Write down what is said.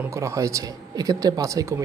করা হয়েছে। এক্ষেত্রে বাছাই কমিটি।